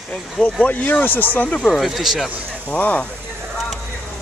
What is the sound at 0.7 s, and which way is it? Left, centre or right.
Speech, left.